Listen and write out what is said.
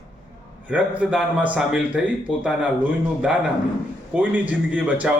રક્તદાનમાં સામેલ થઈ પોતાના લોહીનું દાન આપી કોઈની જિંદગી બચાવવા.